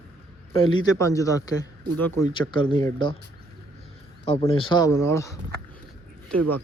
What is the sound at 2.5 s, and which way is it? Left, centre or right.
Speech, centre.